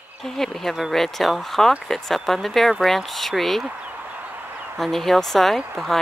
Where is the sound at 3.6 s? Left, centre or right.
Centre.